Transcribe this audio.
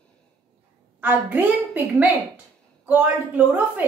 A green pigment called chlorophyll.